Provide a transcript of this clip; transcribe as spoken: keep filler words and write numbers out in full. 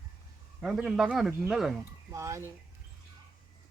ഞാൻ എന്തൊക്കെ ഉണ്ടാക്കാൻ തിന്നല്ലേ? മാന്.